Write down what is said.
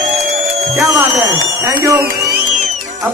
क्या बात है, thank you.